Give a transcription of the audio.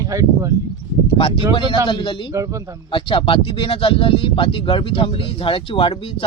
Height वाढली. पाती पण येणं चालू झाली. गळ पण थांबली. अच्छा, पाती बी येणं चालू झाली, पाती गळ बी थांबली, झाडाची वाढ बी.